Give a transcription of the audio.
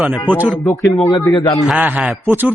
প্রচুর দক্ষিণবঙ্গের দিকে যান না। হ্যাঁ হ্যাঁ, প্রচুর।